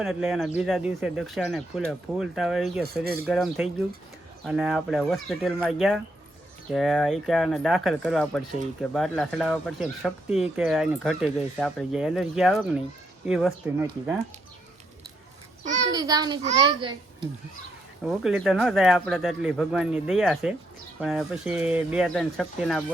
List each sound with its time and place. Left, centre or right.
0.0 s speech: centre
10.2 s speech: left
10.6 s speech: centre
15.6 s a sound: right
15.9 s a child's voice: centre
18.0 s speech: centre